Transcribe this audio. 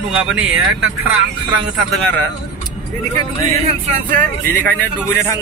सान्दुङाबो नै एकदम ख्रां ख्रां होथारदों आरो। बेनिखायनो दुगैनो थांस्रानोसै। बेनिखायनो दुगैनो थां।